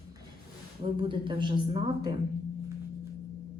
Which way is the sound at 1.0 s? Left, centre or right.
Centre.